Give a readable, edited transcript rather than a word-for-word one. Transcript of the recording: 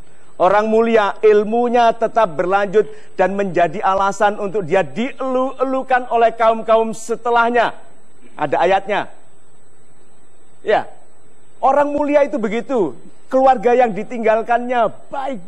Orang mulia ilmunya tetap berlanjut dan menjadi alasan untuk dia dielu-elukan oleh kaum-kaum setelahnya. Ada ayatnya. Ya, orang mulia itu begitu. Keluarga yang ditinggalkannya baik.